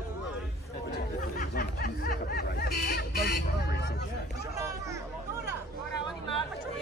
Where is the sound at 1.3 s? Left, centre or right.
Left.